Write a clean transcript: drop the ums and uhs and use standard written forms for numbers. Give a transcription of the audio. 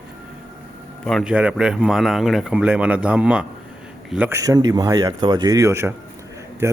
પણ જ્યારે આપણે માના આંગણે ખંભલાઈ માના ધામમાં લક્ષચંડી મહાયાગ થવા જઈ રહ્યો છે. ત્યારે.